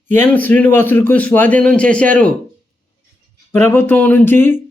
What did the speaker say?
ఎన్ శ్రీనివాసులకు స్వాధీనం చేశారు. ప్రభుత్వం నుంచి.